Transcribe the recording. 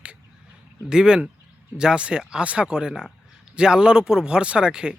দিবেন যা সে আশা করে না। যে আল্লাহর উপর ভরসা রাখে।